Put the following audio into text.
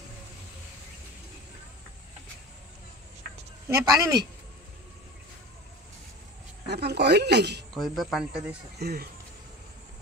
ନେ ପାଣି ନେ। ବାପାଙ୍କୁ କହିଲୁ ନା କି? କହିବା ପାଣିଟା ଦେଇ।